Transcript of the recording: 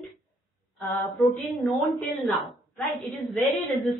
protein known till now, right? It is very resistant.